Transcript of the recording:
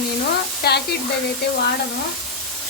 నేను ప్యాకెట్ అయితే వాడను.